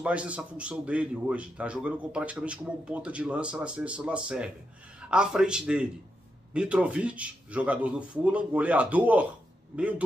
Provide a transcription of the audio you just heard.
Mais nessa função dele hoje, tá jogando praticamente como um ponta de lança na seleção da Sérvia. À frente dele, Mitrovic, jogador do Fulham, goleador, meio do